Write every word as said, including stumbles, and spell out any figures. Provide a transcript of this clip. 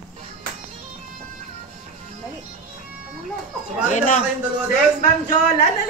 Dali. Sumali na kayong dalawa doon. Sex Bang Jola,